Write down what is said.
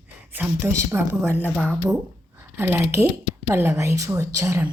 సంతోష్ బాబు వాళ్ళ బాబు అలాగే వాళ్ళ వైఫ్ వచ్చారన్నమాట.